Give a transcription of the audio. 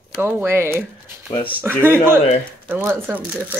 Go away. Let's do another. I want something different.